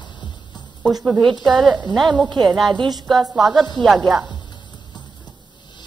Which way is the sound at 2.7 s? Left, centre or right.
Right.